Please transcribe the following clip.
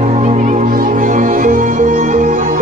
(no speech)